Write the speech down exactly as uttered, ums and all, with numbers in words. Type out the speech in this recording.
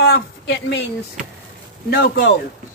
Off, it means no go.